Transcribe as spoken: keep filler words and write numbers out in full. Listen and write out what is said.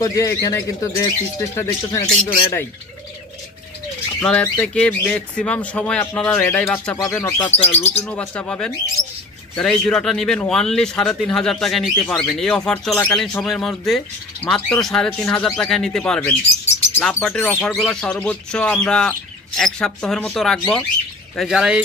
যে এখানে কিন্তু যে পিস পিসটা দেখতেছেন এটা কিন্তু রেড আই। আপনারা এর থেকে ম্যাক্সিমাম সময় আপনারা রেড আই বাচ্চা পাবেন, অর্থাৎ লুটিনো বাচ্চা পাবেন। যারা এই জোড়াটা নেবেন ওনলি সাড়ে তিন হাজার টাকায় নিতে পারবেন। এই অফার চলাকালীন সময়ের মধ্যে মাত্র সাড়ে তিন হাজার টাকায় নিতে পারবেন। লাভবাটির অফারগুলো সর্বোচ্চ আমরা এক সপ্তাহের মতো রাখবো। তাই যারা এই